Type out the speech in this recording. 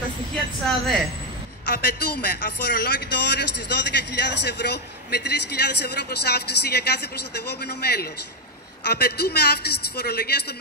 Τα στοιχεία της ΑΑΔΕ. Απαιτούμε αφορολόγητο όριο στις 12.000 ευρώ με 3.000 ευρώ προς αύξηση για κάθε προστατευόμενο μέλος. Απαιτούμε αύξηση της φορολογίας των